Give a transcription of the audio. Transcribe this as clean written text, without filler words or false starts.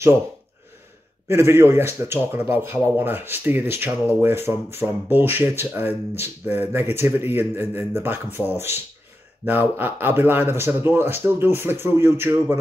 So, made a video yesterday talking about how I want to steer this channel away from bullshit and the negativity and the back and forths. Now, I'll be lying if I said I don't. I still do flick through YouTube and